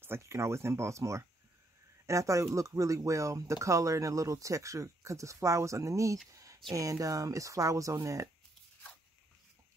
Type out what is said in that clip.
It's like you can always emboss more. And I thought it would look really well, the color and the little texture, because there's flowers underneath, and it's flowers on that.